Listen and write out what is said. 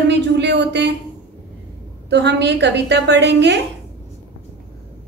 में झूले होते हैं। तो हम ये कविता पढ़ेंगे।